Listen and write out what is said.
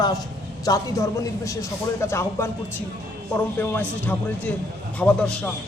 জাতি ধর্ম নির্বিশেষে সকলের কাছে আহ্বান করছি, পরম প্রেমময় শ্রী ঠাকুরের যে ভাবাদর্শা।